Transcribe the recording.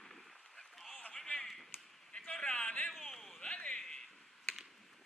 ¡No, vuelve! ¡Que corra, Negu! ¡Dale!